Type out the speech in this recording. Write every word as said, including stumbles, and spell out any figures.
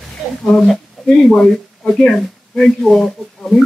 Um, anyway, again, thank you all for coming.